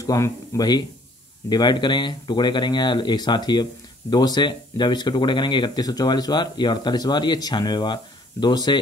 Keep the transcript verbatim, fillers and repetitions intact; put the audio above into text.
इसको हम वही डिवाइड करेंगे, टुकड़े करेंगे एक साथ ही। अब दो से जब इसके टुकड़े करेंगे इकतीस सौ चौवालीस बार, ये अड़तालीस बार, ये छियानवे बार। दो से।